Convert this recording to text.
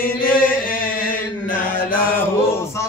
إن له.